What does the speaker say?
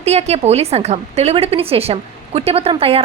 പൂർത്തിയാക്കിയ പോലീസ് സംഘം തെളിവെടുപ്പിന് ശേഷം കുറ്റപത്രം.